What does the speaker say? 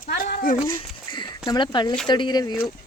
നമ്മളെ പള്ളിത്തൊടിയിലെ വ്യൂ.